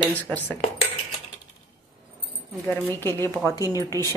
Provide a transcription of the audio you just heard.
Balance कर सके। गर्मी के लिए बहुत ही न्यूट्रिशियस।